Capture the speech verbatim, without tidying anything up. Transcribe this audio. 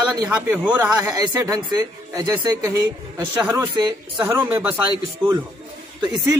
यहाँ पे हो रहा है ऐसे ढंग से जैसे कहीं शहरों से शहरों में बसा एक स्कूल हो। तो इसी।